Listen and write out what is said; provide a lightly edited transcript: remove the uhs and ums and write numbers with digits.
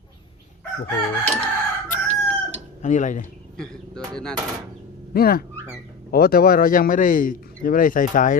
โอ้โห อันนี้อะไรเนี่ย ตัวเดินหน้าถอยหลัง นี่นะ ครับ โอ้แต่ว่าเรายังไม่ได้ใส่สาย